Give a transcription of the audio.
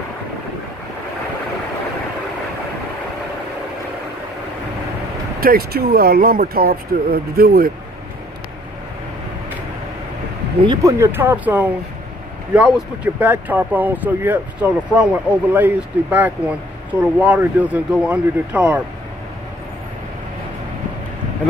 Takes two lumber tarps to do it. When you're putting your tarps on, you always put your back tarp on so the front one overlays the back one so the water doesn't go under the tarp. And